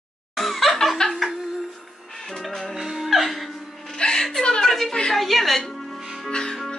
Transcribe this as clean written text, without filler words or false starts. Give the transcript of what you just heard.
Ja bym bardziej powiedziała jeleń.